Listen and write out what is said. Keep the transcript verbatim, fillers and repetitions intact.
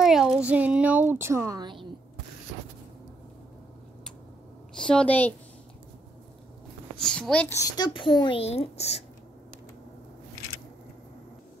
Rails in no time. So they switch the points.